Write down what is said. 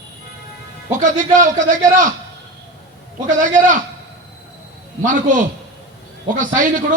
ఒక దగ్గర మనకు ఒక సైనికుడు.